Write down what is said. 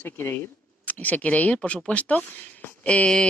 Se quiere ir. Y se quiere ir, por supuesto.